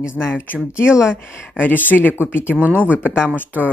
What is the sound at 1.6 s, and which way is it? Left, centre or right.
Speech, left.